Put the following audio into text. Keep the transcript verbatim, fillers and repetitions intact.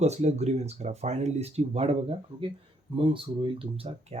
असल्यास ग्रीव्हन्स करा. फायनल लिस्टची वाट बघा. ओके, मग सुरू होईल तुमचा कॅप.